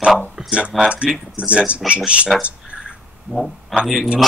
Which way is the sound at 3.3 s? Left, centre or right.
Right.